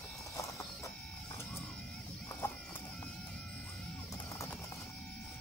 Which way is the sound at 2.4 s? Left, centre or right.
Left.